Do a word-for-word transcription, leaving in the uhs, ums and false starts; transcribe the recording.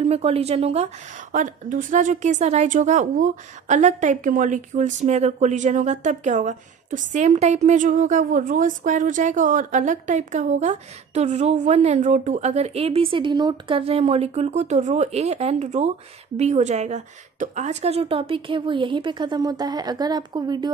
में कॉलिजन होगा और दूसरा जो केस अराइज होगा वो अलग टाइप के मॉलिक्यूल्स में अगर कोलिजन होगा तब क्या होगा। तो सेम टाइप में जो होगा वो रो स्क्वायर हो जाएगा और अलग टाइप का होगा तो rho one and rho two. अगर ए बी से डिनोट कर रहे हैं मॉलिक्यूल को तो rho A and rho B हो जाएगा। तो आज का जो टॉपिक है वो यहीं पे ख़त्म होता है। अगर आपको वीडियो।